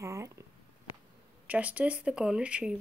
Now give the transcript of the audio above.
Cat. Justice the Golden Retriever.